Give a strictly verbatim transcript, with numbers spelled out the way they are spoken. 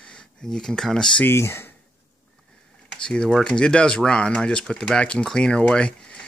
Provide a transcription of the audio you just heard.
And you can kind of see, see the workings. It does run. I just put the vacuum cleaner away.